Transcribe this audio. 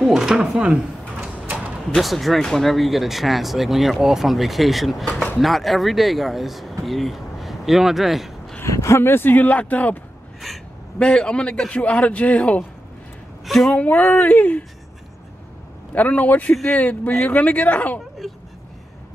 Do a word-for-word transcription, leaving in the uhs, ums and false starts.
Cool, it's kind of fun. Just a drink whenever you get a chance, like when you're off on vacation. Not every day, guys. You, you don't want to drink. I miss you, you locked up. Babe, I'm gonna get you out of jail. Don't worry. I don't know what you did, but you're gonna get out.